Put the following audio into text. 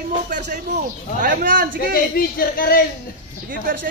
Mo, persa mo. Kaya mo yan, sige. Kay Beecher ka rin. Sige, persa.